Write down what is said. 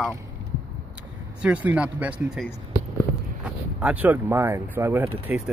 Wow. Seriously, not the best in taste. I chugged mine, so I wouldn't have to taste it.